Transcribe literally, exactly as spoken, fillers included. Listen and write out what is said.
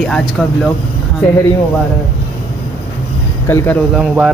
आज का व्लॉग सहरी मुबारक, कल का रोज़ा मुबारक।